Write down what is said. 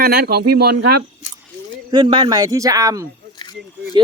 นัดของพี่มนต์ครับ ขึ้นบ้านใหม่ที่ชะอำ